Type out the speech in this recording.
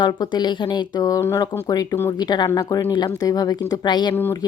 অল্প তেলে এখানে তো অন্যরকম করে একটু মুরগিটা রান্না করে নিলাম। তো এইভাবে কিন্তু প্রায়ই আমি মুরগি।